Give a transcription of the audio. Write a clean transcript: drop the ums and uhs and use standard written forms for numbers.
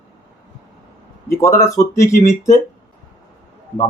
যে কথাটা সত্যি কি মিথ্যে।